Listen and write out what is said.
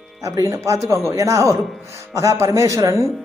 அப்படின்னு பார்த்துக்கோங்க. ஏன்னா ஒரு மகா பரமேஸ்வரன்.